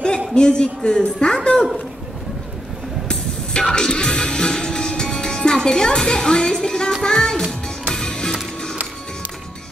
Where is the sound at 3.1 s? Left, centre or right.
Left.